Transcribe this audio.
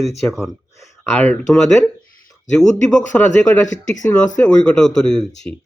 দিচ্ছি এখন। আর তোমাদের যে উদ্দীপক ছাড়া যে কয়টা টিক চিহ্ন আছে ওই কটার উত্তর দিয়ে দিচ্ছি।